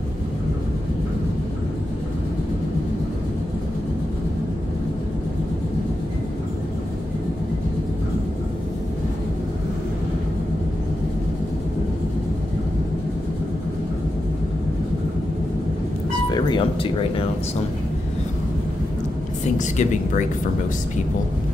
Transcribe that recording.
It's very empty right now. It's Thanksgiving break for most people.